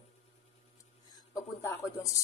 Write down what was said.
Papunta ako doon sa